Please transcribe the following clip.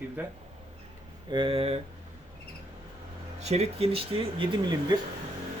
Şekilde. Şerit genişliği 7 milimdir.